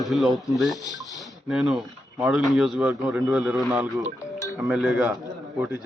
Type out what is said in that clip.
Fulfil అవుతుంది. నేను మాడుగుల నియోజకవర్గం 2024 ఎమ్మెల్యేగా పోటీ.